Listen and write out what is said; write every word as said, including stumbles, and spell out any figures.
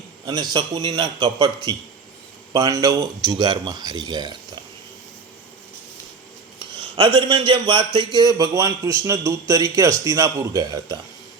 અને શકુનીના કપટથી પાંડવો જુગારમાં હારી ગયા હતા. આ દરમિયાન જેમ વાત થઈ કે ભગવાન કૃષ્ણ દૂત તરીકે હસ્તિનાપુર ગયા હતા.